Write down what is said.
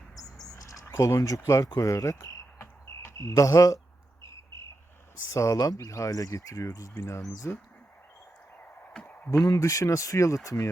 Koloncuklar koyarak daha sağlam bir hale getiriyoruz binamızı. Bunun dışına su yalıtımı.